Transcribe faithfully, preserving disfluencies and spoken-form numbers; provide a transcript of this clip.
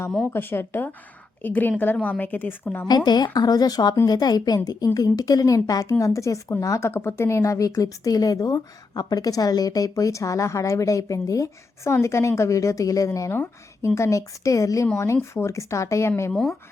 ఒక షర్ట్, ఈ green colour మా అమ్మాయికే తీసుకున్నాము. అయితే ఆ రోజు ఆ షాపింగ్ అయితే అయిపోయింది. ఇంకా ఇంటికి వెళ్ళి నేను ప్యాకింగ్ అంతా చేసుకున్నా. కాకపోతే నేను అవి క్లిప్స్ తీయలేదు. అప్పటికే చాలా లేట్ అయిపోయి చాలా హడావిడి అయిపోయింది. సో అందుకని ఇంకా వీడియో తీయలేదు నేను. ఇంకా next early morning ఫోర్కి స్టార్ట్ అయ్యాం మేము.